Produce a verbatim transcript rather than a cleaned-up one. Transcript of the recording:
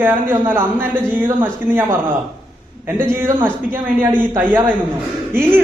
കയറേണ്ടി വന്നാൽ അന്ന് എന്റെ ജീവിതം നശിക്കുന്നു ഞാൻ പറഞ്ഞതാ. എന്റെ ജീവിതം നശിപ്പിക്കാൻ വേണ്ടിയാണ് ഈ തയ്യാറായി നിന്നു. ഇനി.